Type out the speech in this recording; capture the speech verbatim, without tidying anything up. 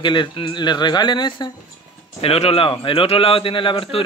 Que le, le regalen ese. El otro lado, el otro lado tiene la apertura.